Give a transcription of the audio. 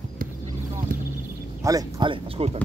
Ale, Ale, ascoltami.